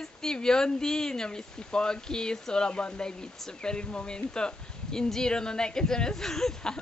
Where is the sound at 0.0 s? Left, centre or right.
Centre.